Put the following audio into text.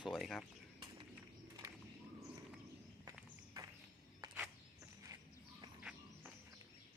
สวยครับ